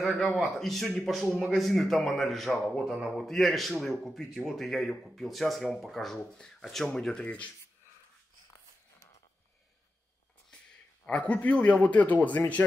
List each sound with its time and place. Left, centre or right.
0.4 s a man's voice: centre
7.2 s speech: left
11.1 s speech: centre